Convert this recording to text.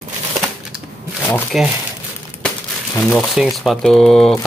Oke, unboxing sepatu.